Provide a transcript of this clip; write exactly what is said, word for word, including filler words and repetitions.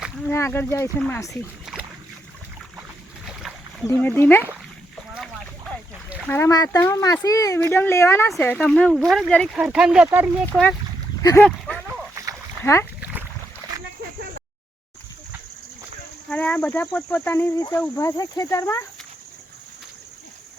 અને આગળ જાય છે માસી ધીમે ધીમે. મારા માતા માસી વિડીયો લેવાના છે, તમે ઊભા રહો જરીક, હરખાન જતા રહીએ એકવાર. હા, અને આ બધા પોતપોતાની રીતે ઊભા છે ખેતરમાં.